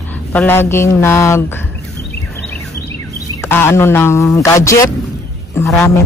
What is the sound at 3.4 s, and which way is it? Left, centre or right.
Speech, centre.